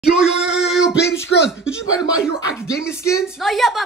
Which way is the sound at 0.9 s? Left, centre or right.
Left.